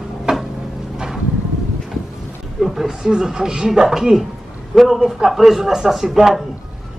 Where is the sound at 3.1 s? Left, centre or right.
Centre.